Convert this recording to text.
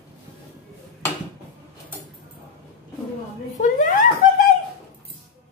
खुल जा, खुल गई।